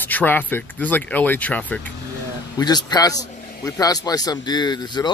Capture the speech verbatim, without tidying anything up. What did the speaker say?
Traffic. This is like L A traffic. Yeah. We just passed. We passed by some dude that said, "Oh."